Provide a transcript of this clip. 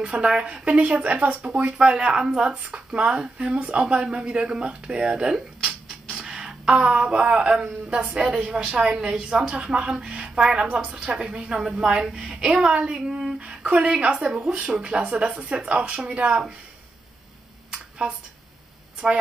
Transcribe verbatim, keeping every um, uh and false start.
Von daher bin ich jetzt etwas beruhigt, weil der Ansatz, guck mal, der muss auch bald mal wieder gemacht werden. Aber ähm, das werde ich wahrscheinlich Sonntag machen, weil am Samstag treffe ich mich noch mit meinen ehemaligen Kollegen aus der Berufsschulklasse. Das ist jetzt auch schon wieder fast zwei